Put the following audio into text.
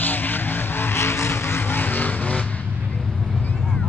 (no speech)